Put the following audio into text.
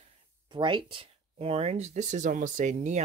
Bright orange. This is almost a neon.